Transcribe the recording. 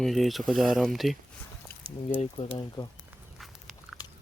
તમે જોઈ શકો છો આરામથી. મંગિયા એક.